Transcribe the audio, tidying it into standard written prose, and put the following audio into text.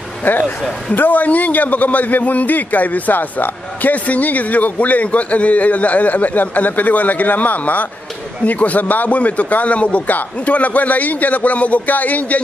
Ndoa nyingi ambazo kwamba zimevundika hivi sasa, kesi nyingi zilizoko kule anapelekwa na kina mama ni kwa sababu imetokana na mogoka. Mtu anakwenda nje anakula mogoka nje.